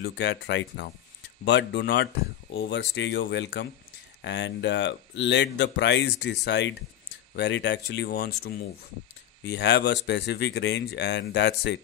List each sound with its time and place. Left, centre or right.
0.0 s speech: left